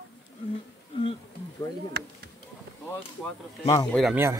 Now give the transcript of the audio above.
Más, voy a ir a miar.